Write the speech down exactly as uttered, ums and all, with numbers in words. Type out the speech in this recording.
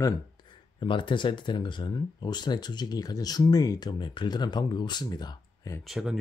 마르텐사이트 되는 것은 오스테나이트 조직이 가진 숙명이기 때문에 별다른 방법이 없습니다. 예, 최근.